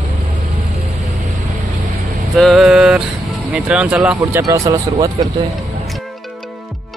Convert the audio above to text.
तर मित्रांनो, चला पुढच्या प्रवासाला सुरुवात करतोय.